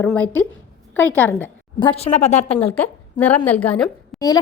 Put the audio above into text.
വെറും വയറ്റിൽ കഴിക്കാറുണ്ട്. ഭക്ഷണ പദാർത്ഥങ്ങൾക്ക് നിറം നൽകാനും നീല.